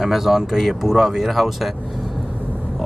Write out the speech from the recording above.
Amazon का ये पूरा वेयर हाउस है।